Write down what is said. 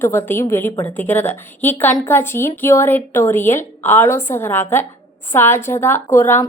வெளிப்படுத்துகிறது. இக்கண்காட்சியின் கியூரேட்டோரியல் ஆலோசகராக சாஜதா குராம்.